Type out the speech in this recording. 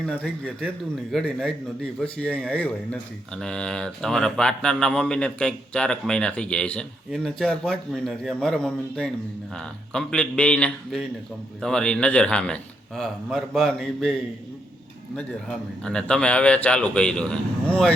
મહિના થઈ ગયા તે દૂની ઘડીને આજનો દી પછી અહીંયા આવ્યા નથી. અને તમારા પાર્ટનરના મમ્મીને તો કંઈક 4 મહિના થઈ ગયા છે ને? એને 4-5 મહિના થયા, મારા મમ્મીને 3 મહિના. હા, કમ્પ્લીટ બેયને? બેયને કમ્પ્લીટ. તમારી નજર સામે? હા, મારા બા ને એ બે નજર સામે. અને તમે હવે ચાલુ કર્યું છે? હું.